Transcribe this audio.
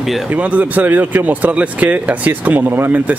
Video. Y bueno, antes de empezar el video quiero mostrarles que así es como normalmente